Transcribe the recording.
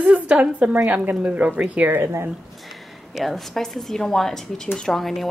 This is done simmering. I'm gonna move it over here, and then yeah, the spices, you don't want it to be too strong anyway.